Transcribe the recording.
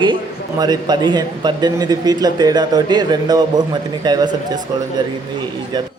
మరి 15, 18 ఫీట్ల తేడాతోటి రెండవ బహుమతిని కైవసం చేసుకోవడం జరిగింది ఈ జత.